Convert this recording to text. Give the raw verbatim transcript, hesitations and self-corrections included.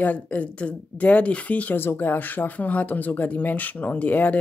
Der, der die Viecher sogar erschaffen hat und sogar die Menschen und die Erde.